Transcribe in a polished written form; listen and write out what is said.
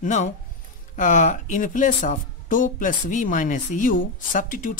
Now in place of tau plus v minus u, substitute.